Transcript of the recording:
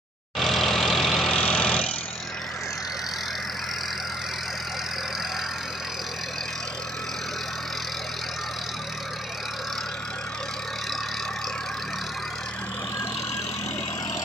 (no speech)